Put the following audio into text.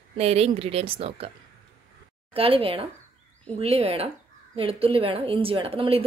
നേരെ ഇൻഗ്രീഡിയൻസ് നോക്കാം. തക്കാളി വേണം, ഉള്ളി വേണം, വെളുത്തുള്ളി വേണം, ഇഞ്ചി വേണം. അപ്പോൾ നമ്മൾ ഇത്